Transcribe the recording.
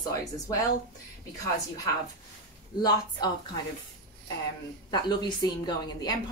Size as well, because you have lots of kind of that lovely seam going in the